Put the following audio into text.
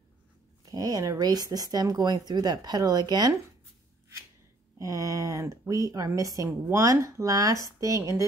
Okay, and erase the stem going through that petal again. And we are missing one last thing. And